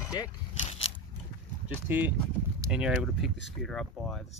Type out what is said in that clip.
Deck just here, and you're able to pick the scooter up by the